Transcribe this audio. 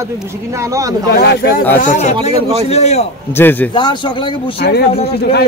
তুমি ভুসি কিনে আনো, আমি খাওয়াই। আচ্ছা আচ্ছা, জি জি, যার শখ লাগে ভুসি।